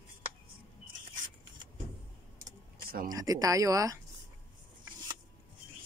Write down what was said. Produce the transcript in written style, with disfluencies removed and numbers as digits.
Hati tayo ah.